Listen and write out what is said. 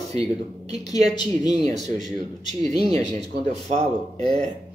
Fígado. O que que é tirinha, seu Gildo? Tirinha, gente, quando eu falo, é